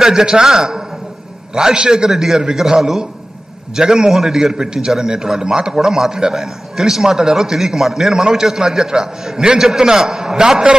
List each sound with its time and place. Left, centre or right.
0.0 s a man's voice: centre